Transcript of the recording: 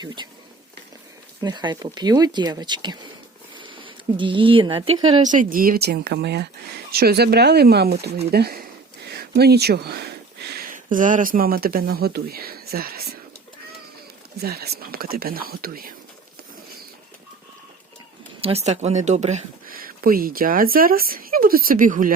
Нехай поп'ють, дівчатки. Діна, ти хороша дівчинка моя. Що, забрали маму твою, да? Ну нічого. Зараз мама тебе нагодує. Зараз. Зараз мамка тебе нагодує. Ось так вони добре поїдять зараз і будуть собі гуляти.